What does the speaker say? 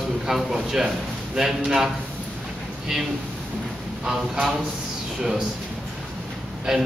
To comfort Jack, then knocked him unconscious. And